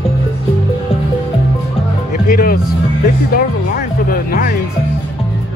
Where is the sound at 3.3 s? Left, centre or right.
Left.